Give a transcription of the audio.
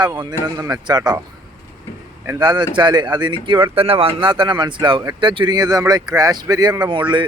ഒന്നിനൊന്നും മെച്ചാട്ടോ. എന്താണെന്ന് വെച്ചാൽ അതെനിക്ക് ഇവിടെ തന്നെ വന്നാൽ തന്നെ മനസ്സിലാവും. ഏറ്റവും ചുരുങ്ങിയത് നമ്മളെ ക്രാഷ് ബരിയറിന്റെ മുകളിൽ